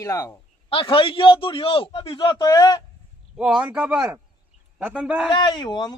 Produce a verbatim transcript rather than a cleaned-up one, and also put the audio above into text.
લાવો. આ ખાઈ ગયો તું રહ્યો બીજો તો એ. ઓ હન ખબર રતનભાઈ. અલ્યા, ઈ હોન.